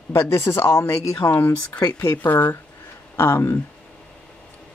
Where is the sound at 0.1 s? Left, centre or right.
Left.